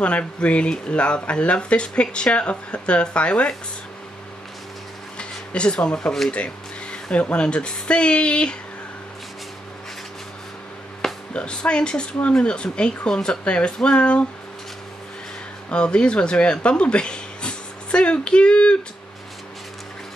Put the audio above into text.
One I really love. I love this picture of the fireworks. This is one we'll probably do. We got one under the sea. We've got a scientist one. We've got some acorns up there as well. Oh, these ones are bumblebees. So cute.